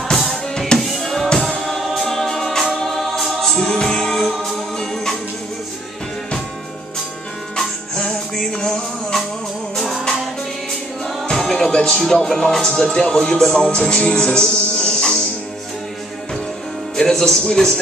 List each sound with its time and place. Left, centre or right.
0.1 s drum: centre
1.0 s music: centre
1.6 s choir: centre
3.7 s music: centre
7.5 s music: centre
9.8 s music: centre
11.1 s music: centre
13.1 s speech: centre
13.7 s music: centre
16.9 s speech: centre